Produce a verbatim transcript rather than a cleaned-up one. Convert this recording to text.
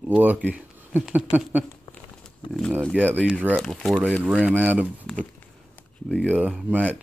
Lucky. And uh, got these right before they had ran out of the, the uh, match.